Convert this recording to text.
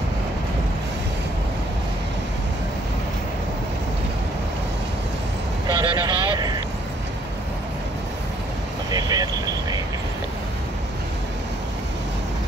5.5. Advance sustained.